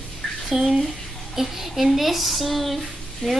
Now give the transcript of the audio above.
Came in this scene.